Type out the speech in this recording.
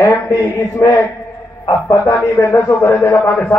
MD इसमें अब पता नहीं वे नशो करे जगह।